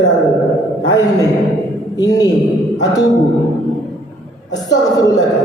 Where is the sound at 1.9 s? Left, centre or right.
Centre.